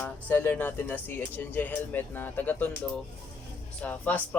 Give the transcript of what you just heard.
Seller natin na si HNJ Helmet na taga Tondo sa fast.